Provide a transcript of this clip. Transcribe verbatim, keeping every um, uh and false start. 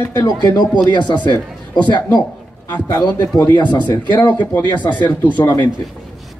Lo que no podías hacer. O sea, no, hasta dónde podías hacer. ¿Qué era lo que podías hacer tú solamente?